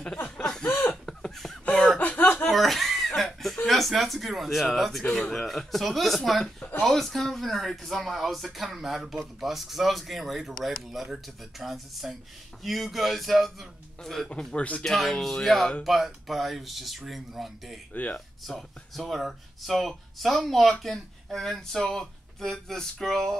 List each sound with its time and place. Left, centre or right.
0.4 s chuckle: centre
1.0 s a sound: centre
2.0 s chuckle: left
2.5 s chuckle: centre
3.6 s speech: centre
5.1 s music: centre
5.5 s speech: centre
14.5 s speech: left
14.9 s speech: centre
15.8 s speech: centre
17.9 s speech: left
18.9 s speech: centre
21.8 s music: centre